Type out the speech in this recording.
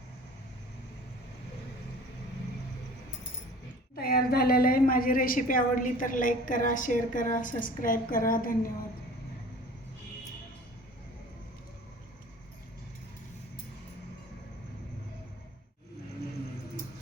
तयार झालेलं आहे. माझी रेसिपी आवडली तर लाईक करा, शेअर करा, सबस्क्राईब करा. धन्यवाद.